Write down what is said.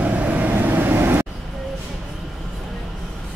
(no speech)